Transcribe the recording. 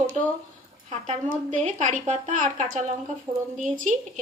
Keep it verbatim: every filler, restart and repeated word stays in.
ছোটো হাতার মধ্যে কারি পাতা আর কাঁচা লঙ্কা ফোড়ন দিয়েছি।